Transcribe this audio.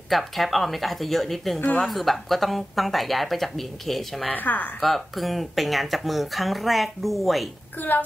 กับแคปออมเนี่ยก็อาจจะเยอะนิดนึง เพราะว่าคือแบบก็ต้องตั้งแต่ย้ายไปจาก BNK ใช่ไหม ค่ะ ก็เพิ่งเป็นงานจับมือครั้งแรกด้วย คือเรา